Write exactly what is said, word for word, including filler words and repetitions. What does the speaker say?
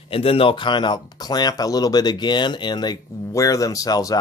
And then they'll kind of clamp a little bit again, and they wear themselves out.